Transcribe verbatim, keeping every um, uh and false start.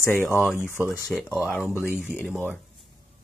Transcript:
Say, oh, you full of shit, or I don't believe you anymore.